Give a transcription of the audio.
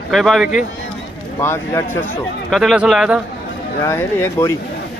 कई भाव विकी? 5600। कतरे लहसुन लाया था? यहाँ है नहीं, एक बोरी।